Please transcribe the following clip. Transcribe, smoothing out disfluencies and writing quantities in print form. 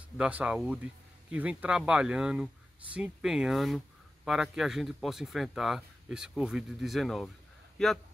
Da saúde, que vem trabalhando, se empenhando para que a gente possa enfrentar esse Covid-19. E a